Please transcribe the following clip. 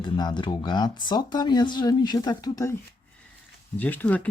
Jedna, druga. Co tam jest, że mi się tak tutaj... Gdzieś tu jakieś